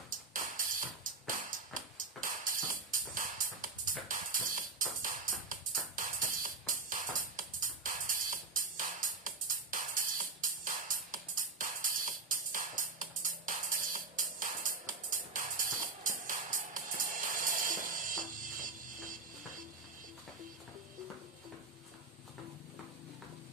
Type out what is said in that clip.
(no speech)